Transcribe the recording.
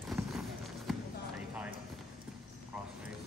Stay tight. Cross face.